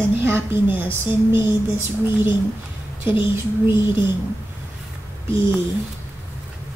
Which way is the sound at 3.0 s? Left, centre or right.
Right.